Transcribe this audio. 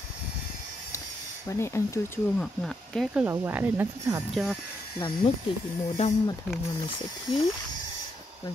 Quả này ăn chua chua ngọt ngọt. Các cái loại quả này nó thích hợp cho làm mứt thì mùa đông mà thường là mình sẽ thiếu. Mình.